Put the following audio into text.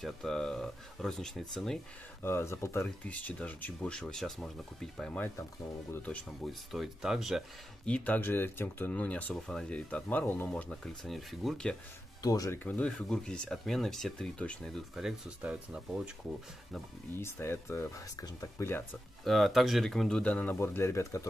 От розничной цены. За 1500, даже чуть больше его сейчас можно купить, поймать, там к Новому году точно будет стоить также. И также тем, кто, ну, не особо фанатеет от Marvel, но можно коллекционировать фигурки, тоже рекомендую. Фигурки здесь отменные, все три точно идут в коллекцию, ставятся на полочку и стоят, скажем так, пылятся. Также рекомендую данный набор для ребят, которые